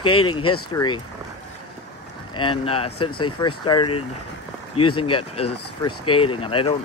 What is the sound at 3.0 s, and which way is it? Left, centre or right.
Speech, left.